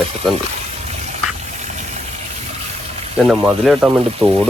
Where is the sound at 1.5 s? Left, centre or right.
Right.